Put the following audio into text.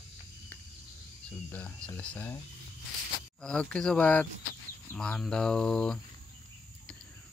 Sudah selesai. Oke sobat, mandau.